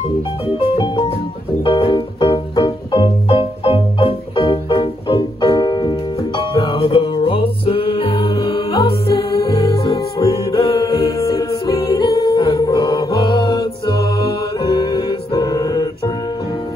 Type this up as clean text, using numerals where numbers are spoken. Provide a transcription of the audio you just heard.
Now the Rolsen is in Sweden, and the Hudson is their dream.